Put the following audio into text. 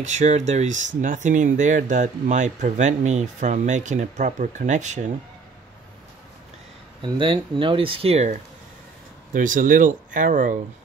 Make sure there is nothing in there that might prevent me from making a proper connection. And then notice here, there's a little arrow.